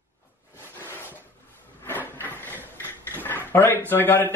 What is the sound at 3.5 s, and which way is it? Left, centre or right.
Speech, left.